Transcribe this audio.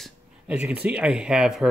As you can see, I have her.